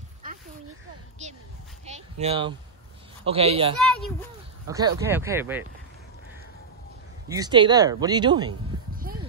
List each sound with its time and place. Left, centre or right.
1.2 s speech: centre
1.9 s a sound: centre
3.3 s speech: centre
3.8 s a child's voice: centre
4.6 s speech: centre
7.2 s speech: centre